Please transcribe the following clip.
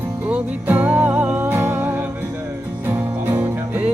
কবিতা।